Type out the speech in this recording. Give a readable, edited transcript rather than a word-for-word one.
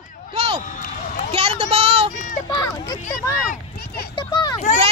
Go. Get the ball. Get the ball. Get the ball. Get the ball.